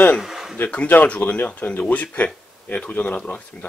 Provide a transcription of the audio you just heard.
이제 금장을 주거든요. 저는 이제 50회에 도전을 하도록 하겠습니다.